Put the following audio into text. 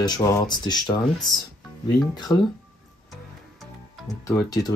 Den schwarzen Distanzwinkel und tue die